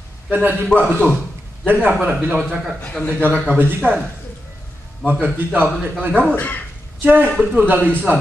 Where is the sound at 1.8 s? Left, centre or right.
Right.